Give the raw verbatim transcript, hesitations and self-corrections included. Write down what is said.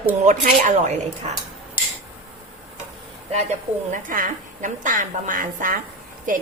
ปรุงรสให้อร่อยเลยค่ะ เราจะปรุงนะคะ น้ำตาลประมาณสัก